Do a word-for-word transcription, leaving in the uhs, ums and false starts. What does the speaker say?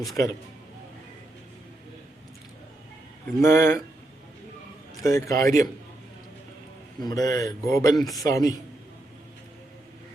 നമസ്കാരം. ഇന്നത്തെ കാര്യം നമ്മുടെ ഗോപൻ സ്വാമി.